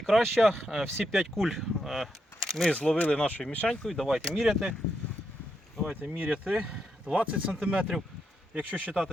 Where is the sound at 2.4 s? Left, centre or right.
Centre.